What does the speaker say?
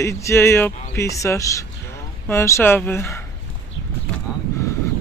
I dziejopisarz Warszawy.